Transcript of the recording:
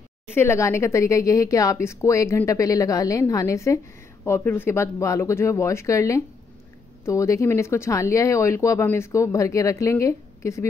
इसे लगाने का तरीका यह है कि आप इसको 1 घंटा पहले लगा लें नहाने से और फिर उसके बाद बालों को जो है वॉश कर लें। तो देखिए मैंने इसको छान लिया है ऑयल को। अब हम इसको भर के रख लेंगे किसी भी।